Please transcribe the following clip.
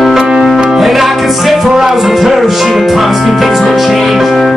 And I could sit for hours with her if she would promise me things would change.